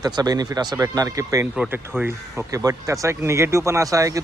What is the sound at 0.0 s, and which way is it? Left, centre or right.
A man's voice, centre.